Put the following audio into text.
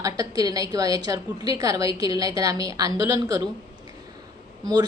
अटक केली नाही किंवा याच्यावर कुठली कारवाई केली नाही तर आम्ही आंदोलन करू.